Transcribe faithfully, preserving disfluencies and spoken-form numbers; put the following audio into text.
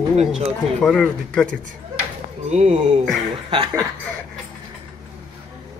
Oo, koparır, dikkat et. Oo.